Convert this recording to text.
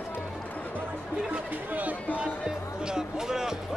Hold it up. Hold it up.